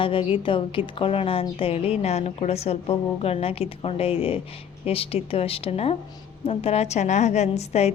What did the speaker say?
ಹಾಗಾಗಿ ಕಿತ್ಕೊಳ್ಳೋಣ ಅಂತ ಹೇಳಿ ನಾನು ಕೂಡ ಸ್ವಲ್ಪ ಹೂಗಳನ್ನ ಕಿತ್ಕೊಂಡೆ. ಎಷ್ಟಿತ್ತು ಅಷ್ಟನ್ನು. ಒಂಥರ ಚೆನ್ನಾಗಿ ಅನಿಸ್ತಾ ಇತ್ತು.